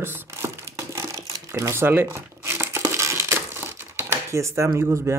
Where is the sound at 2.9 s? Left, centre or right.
Right.